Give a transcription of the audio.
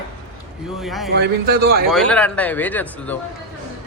यो या. सोयाबीनचा तो आहे. बॉयलर अंडा आहे, व्हेज असतो तो.